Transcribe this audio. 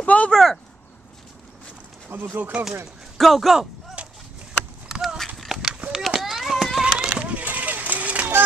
Over! I'm gonna go cover him. Go, go!